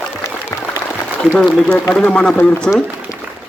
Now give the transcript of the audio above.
இது மிக கடினமான பயிற்சி.